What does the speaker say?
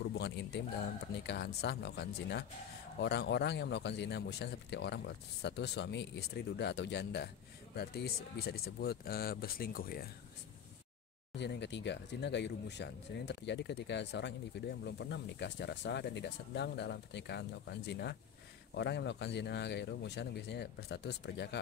Berhubungan intim dalam pernikahan sah melakukan zina. Orang-orang yang melakukan zina muhsan seperti orang berstatus suami, istri, duda atau janda. Berarti bisa disebut berselingkuh ya. Zina yang ketiga, zina gairu muhsan. Zina yang terjadi ketika seorang individu yang belum pernah menikah secara sah dan tidak sedang dalam pernikahan melakukan zina. Orang yang melakukan zina gairu muhsan biasanya berstatus perjaka.